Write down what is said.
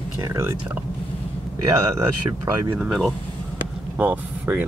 Can't really tell. But yeah, that should probably be in the middle. I'm all friggin'